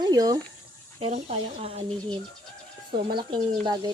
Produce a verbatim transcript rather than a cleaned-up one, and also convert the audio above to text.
Tayo, meron tayong aanihin. So, malaking bagay.